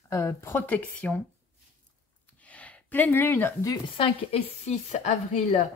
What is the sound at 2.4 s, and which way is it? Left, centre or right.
Gasp, centre.